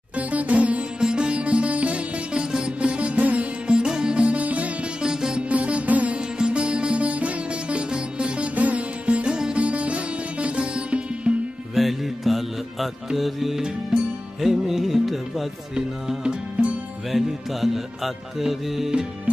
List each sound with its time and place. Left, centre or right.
0.1 s sitar: right
1.0 s music: right
3.6 s music: right
5.0 s music: centre
5.5 s music: right
6.1 s music: right
8.5 s music: right
11.7 s music: centre
16.6 s music: right
17.1 s music: centre